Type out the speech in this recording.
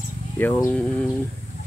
Yung